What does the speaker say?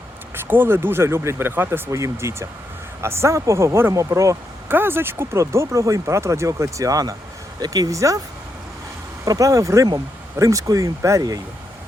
Школи дуже люблять брехати своїм дітям. А саме поговоримо про казочку про доброго імператора Діоклетіана, який взяв, проправив Римом, Римською імперією.